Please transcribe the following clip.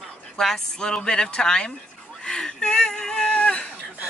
Last little bit of time.